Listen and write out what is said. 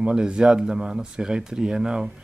کۆمەڵێ زیاد لەمانە سیغەی تری هێناوە.